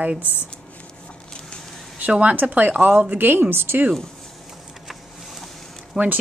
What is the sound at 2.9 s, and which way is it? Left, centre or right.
Speech, right.